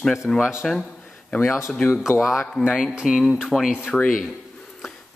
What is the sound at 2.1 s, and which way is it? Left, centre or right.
Speech, left.